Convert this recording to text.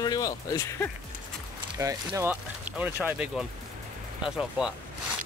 Really well. Right, you know what? I'm gonna try a big one. That's not flat.